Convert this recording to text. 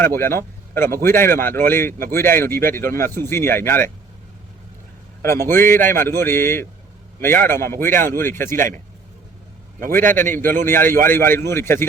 တယ်ပေါ့ဗျာနော်အဲ့တော့မကွေးတိုင်းဘက်မှာတော်တော်လေးမကွေးတိုင်းတို့ဒီဘက်တွေတော်တော်များများစုစည်းနေရတယ်များတယ်အဲ့တော့မကွေးတိုင်းမှာတို့တွေမရတော့မှမကွေးတိုင်းကိုတို့တွေဖျက်ဆီးလိုက်မယ်မကွေးတိုင်းတနေ့ဒီလိုနေရာတွေရွာတွေရွာတွေတို့တွေဖျက်ဆီး။